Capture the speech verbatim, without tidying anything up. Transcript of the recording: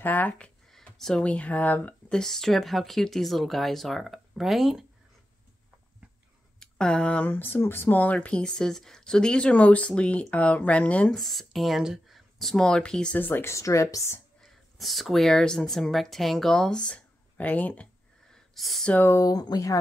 Pack. So we have this strip, how cute these little guys are, right? Um, some smaller pieces. So these are mostly uh, remnants and smaller pieces like strips, squares, and some rectangles, right? So we have